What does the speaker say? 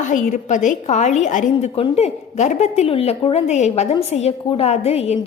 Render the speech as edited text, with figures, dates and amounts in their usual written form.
இருப்பதை காளி அறிந்து கொண்டு கர்ப்பத்தில் உள்ள குழந்தையை வதம் செய்யக்கூடாது என்று.